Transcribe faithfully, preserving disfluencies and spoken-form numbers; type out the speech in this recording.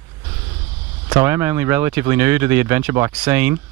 So I am only relatively new to the adventure bike scene.